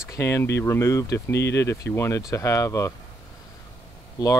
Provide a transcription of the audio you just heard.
Can be removed if needed, if you wanted to have a large.